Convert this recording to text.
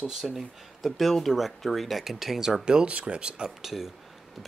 Sending the build directory that contains our build scripts up to the